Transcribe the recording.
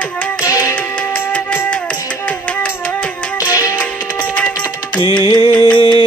ஏ.